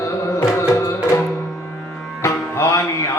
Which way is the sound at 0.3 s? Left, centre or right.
Left.